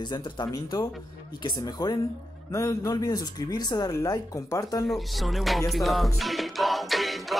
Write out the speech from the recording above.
Les den tratamiento y que se mejoren. No olviden suscribirse, darle like, compártanlo y hasta la próxima.